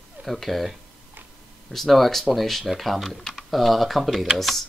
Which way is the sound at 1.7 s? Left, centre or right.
Centre.